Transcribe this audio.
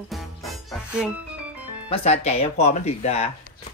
เก่ง มันสะใจพอมันถึกด่า